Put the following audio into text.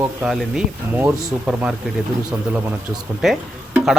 Colony more super market ఎదురు సందులో మనం చూసుకుంటే.